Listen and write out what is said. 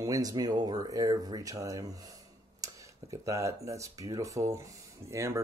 Wins me over every time. Look at that. That's beautiful. The amber.